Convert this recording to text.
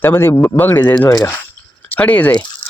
તો બધી બગડી જાય, જોઈ લો, હળી જાય.